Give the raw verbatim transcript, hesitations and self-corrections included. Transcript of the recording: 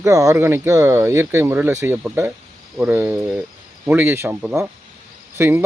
ஆர்கானிக்காக இயற்கை முறையில் செய்யப்பட்ட ஒரு மூலிகை ஷாம்பு தான். ஸோ இந்த.